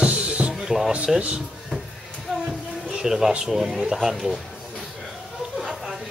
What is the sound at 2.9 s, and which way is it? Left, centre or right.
Speech, centre.